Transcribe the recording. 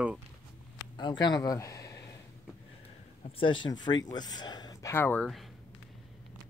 So I'm kind of a obsession freak with power.